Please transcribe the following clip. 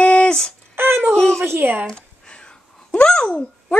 Is. I'm over here. Whoa!